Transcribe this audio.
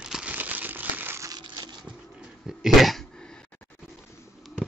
Yeah.